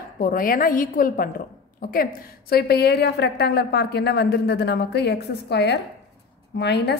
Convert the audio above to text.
போடுறோம், ஏன்னா ஈக்குவல் பண்ணுறோம். ஓகே, ஸோ இப்போ area of rectangular park என்ன வந்திருந்தது நமக்கு? X square minus.